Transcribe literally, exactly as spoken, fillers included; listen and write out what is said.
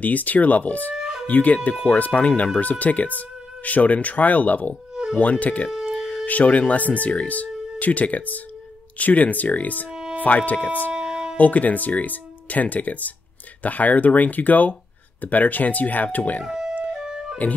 These tier levels, you get the corresponding numbers of tickets. Shoden Trial Level, one ticket. Shoden Lesson Series, two tickets. Chuden Series, five tickets. Okuden Series, ten tickets. The higher the rank you go, the better chance you have to win. And